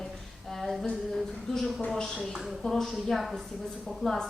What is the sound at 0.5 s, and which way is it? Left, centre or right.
A woman's voice, centre.